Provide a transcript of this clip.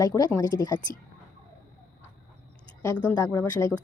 করে তোমাদেরকে দেখাচ্ছি। একদম দাগ বরাবর সেলাই করতে।